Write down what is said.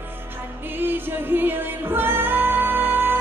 I need your healing power.